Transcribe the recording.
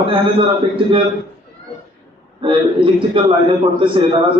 এখানে যারা practical electrical লাইনে পড়তেছে তারা।